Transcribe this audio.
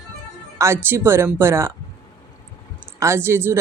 आजची परंपरा. आज.